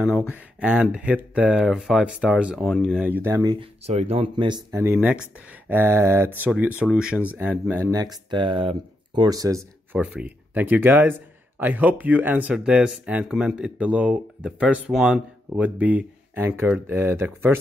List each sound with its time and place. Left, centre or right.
0.3 s speech: centre